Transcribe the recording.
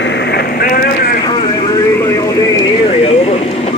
Man, I haven't heard anybody all day in the area, over.